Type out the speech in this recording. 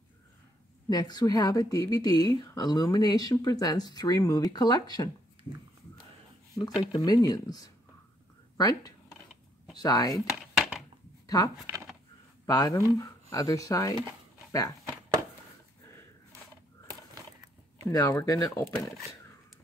Next we have a DVD, Illumination Presents 3 Movie Collection. Looks like the Minions. Front, side, top, bottom, other side, back. Now we're going to open it.